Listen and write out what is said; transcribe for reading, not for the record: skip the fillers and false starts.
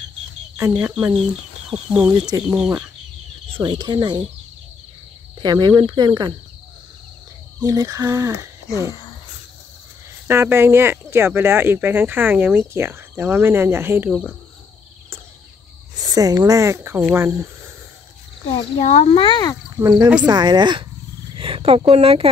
อันเนี้ยมัน6 โมงจะ7 โมงอะ สวยแค่ไหน แถมให้เพื่อนๆก่อน นี่เลยค่ะเนี่ย นาแปลงเนี้ยเกี่ยวไปแล้วอีกแปลงข้างๆยังไม่เกี่ยว แต่ว่าแม่แนนอยากให้ดูแบบ แสงแรกของวัน แดดร้อนมาก มันเริ่มสายแล้ว ขอบคุณนะคะ